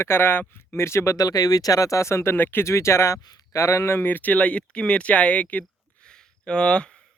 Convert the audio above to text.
करा. मिरचीबद्दल काही विचारायचं असेल तर नक्कीच विचारा, कारण मिरचीला इतकी मिरची आहे की.